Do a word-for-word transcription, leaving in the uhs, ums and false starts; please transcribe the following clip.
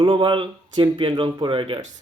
Global champion Rangpur Riders.